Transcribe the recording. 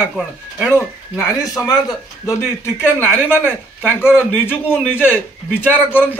କ'ଣ? ଏଣୁ ନାରୀ ସମାଜ ଯଦି ଟିକେ ନାରୀମାନେ ତାଙ୍କର ନିଜକୁ ନିଜେ ବିଚାର କରନ୍ତି।